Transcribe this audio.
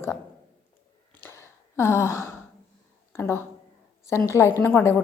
കണ്ടോ, സെൻട്രലായിട്ട് തന്നെ കൊണ്ടുപോയി.